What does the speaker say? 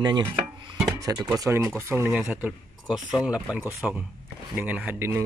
Sebenarnya 1050 dengan 1080 dengan hardener.